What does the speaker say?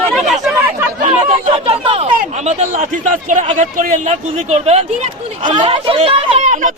আমাদের লাঠি চার্জ করে আঘাত করিয়েন না, গুলি করবেন। আমরা।